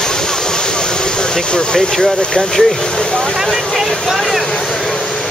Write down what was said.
Think we're a patriotic country?